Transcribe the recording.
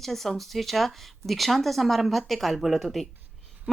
संस्थेच्या दीक्षांत समारंभात ते काल बोलत होते.